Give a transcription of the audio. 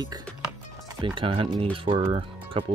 Been kind of hunting these for a couple